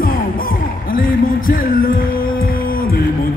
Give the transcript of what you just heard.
Limoncello.